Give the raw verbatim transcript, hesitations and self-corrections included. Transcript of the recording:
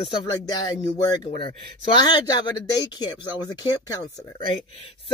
And stuff like that, and you work and whatever. So I had a job at a day camp. So I was a camp counselor, right? So